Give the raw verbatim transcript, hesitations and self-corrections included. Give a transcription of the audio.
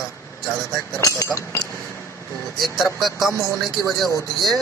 ज़्यादा था, एक तरफ का कम। तो एक तरफ का कम होने की वजह होती है।